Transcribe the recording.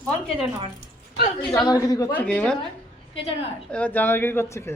বল কে জানোয়ার? জানোয়ারগিরি করছে কে এবার? কে জানোয়ার? এবার জানোয়ারগিরি করছে কে?